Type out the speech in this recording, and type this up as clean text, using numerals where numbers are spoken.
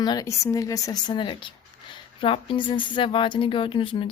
Onlara isimleriyle seslenerek: Rabbinizin size vaadini gördünüz mü?